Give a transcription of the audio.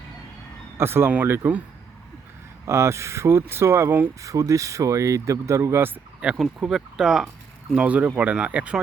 আসসালামু আলাইকুম। সুউচ্চ এবং সুদৃশ্য এই দেবদারু গাছ এখন খুব একটা নজরে পড়ে না। একসময়।